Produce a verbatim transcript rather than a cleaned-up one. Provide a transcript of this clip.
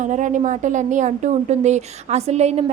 అనరాని మాటలన్నీ అంటూ ఉంటుంది. అసలైన.